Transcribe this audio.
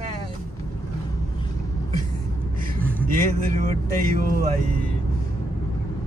ये तो रोड ही वो भाई।